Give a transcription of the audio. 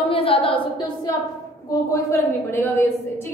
या ज्यादा हो सकते हैं, उससे आपको कोई फर्क नहीं पड़ेगा वेव से, ठीक।